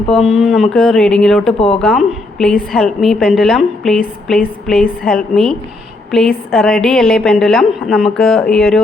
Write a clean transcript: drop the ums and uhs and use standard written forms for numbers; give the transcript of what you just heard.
അപ്പം നമുക്ക് റീഡിങ്ങിലോട്ട് പോകാം. Please help me, pendulum. Please, please, please help me, please. Ready അല്ലേ പെൻഡുലം? നമുക്ക് ഈ ഒരു